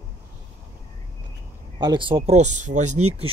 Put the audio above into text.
Алекс, вопрос возник.